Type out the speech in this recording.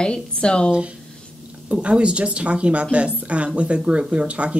Right? So I was just talking about this with a group. We were talking